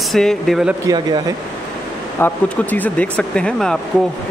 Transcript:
से डेवलप किया गया है। आप कुछ कुछ चीज़ें देख सकते हैं, मैं आपको।